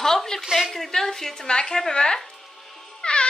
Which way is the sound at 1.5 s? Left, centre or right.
Left.